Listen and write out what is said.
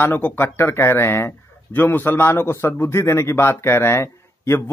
को कट्टर कह रहे हैं, जो मुसलमानों को सद्बुद्धि देने की बात कह रहे हैं, ये।